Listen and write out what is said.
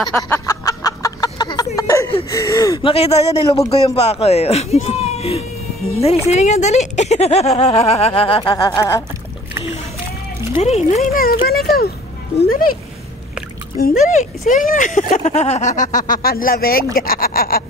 Nakita niya, nilubog ko yung pako eh. Dali, swimming na, dali. Dali, dali na, baba na ikaw. Dali. Dali, swimming na. Ang lamig.